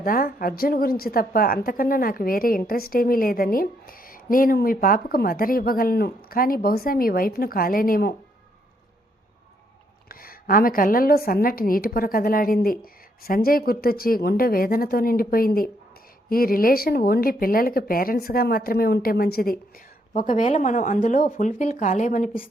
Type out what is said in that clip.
కదా, అర్జున్ గురించి తప్ప అంతకన్నా నాకు వేరే ఇంట్రెస్ట్ ఏమీ లేదని. నేను మీ పాపకు మదర్ ఇవ్వగలను, కానీ బహుశా మీ వైఫ్ను కాలేనేమో. ఆమె కళ్ళల్లో సన్నటి నీటిపొర కదలాడింది. సంజయ్ గుర్తొచ్చి గుండె వేదనతో నిండిపోయింది. ఈ రిలేషన్ ఓన్లీ పిల్లలకి పేరెంట్స్గా మాత్రమే ఉంటే మంచిది. ఒకవేళ మనం అందులో ఫుల్ఫిల్ కాలేమనిపిస్తే.